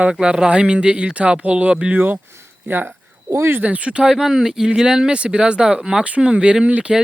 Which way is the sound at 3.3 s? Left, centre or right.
Right.